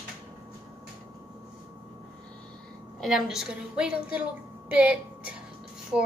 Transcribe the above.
And I'm just gonna wait a little bit for